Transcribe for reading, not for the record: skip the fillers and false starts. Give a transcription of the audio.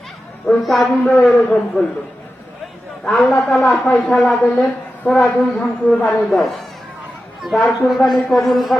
ওই কাবিলও এরকম করলো। আল্লাহ তাআলা ফয়সালা দিলেন, তোরা দুইজন কুরবানি দাও, যার কুরবানি কবুল।